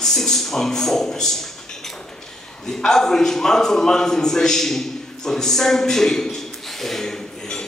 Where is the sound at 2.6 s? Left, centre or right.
Centre.